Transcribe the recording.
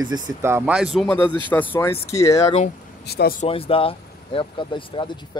Exercitar mais uma das estações que eram estações da época da Estrada de Ferro.